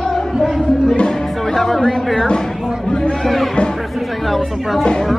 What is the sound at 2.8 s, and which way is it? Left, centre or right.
Speech, centre.